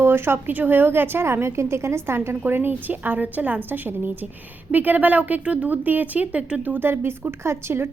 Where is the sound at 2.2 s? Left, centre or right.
Right.